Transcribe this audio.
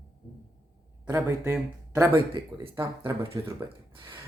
Треба йти кудись, так? Треба щось зробити.